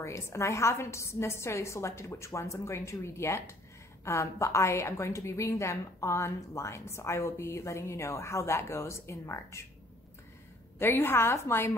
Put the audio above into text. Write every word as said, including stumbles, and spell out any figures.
And I haven't necessarily selected which ones I'm going to read yet, um, but I am going to be reading them online. So I will be letting you know how that goes in March. There you have my